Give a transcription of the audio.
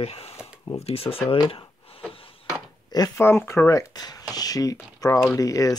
Move these aside. If I'm correct, she probably is.